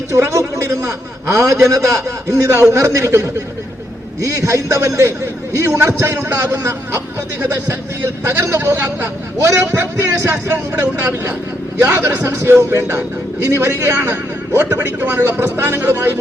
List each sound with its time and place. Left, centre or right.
0.1 s a man's voice: right
8.6 s a man's voice: right
9.4 s a man's voice: right